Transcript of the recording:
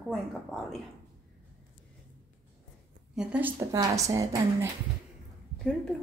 Kuinka paljon. Ja tästä pääsee tänne.